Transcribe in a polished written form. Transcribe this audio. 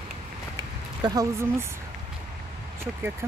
Ve havuzumuz çok yakın.